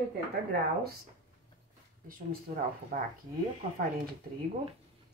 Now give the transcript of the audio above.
80 graus. Deixa eu misturar o fubá aqui com a farinha de trigo.